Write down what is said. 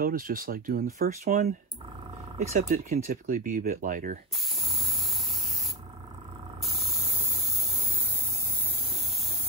Is just like doing the first one, except it can typically be a bit lighter.